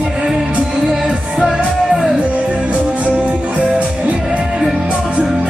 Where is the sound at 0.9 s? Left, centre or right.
Centre.